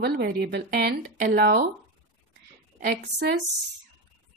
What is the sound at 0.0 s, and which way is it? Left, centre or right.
A woman's voice, right.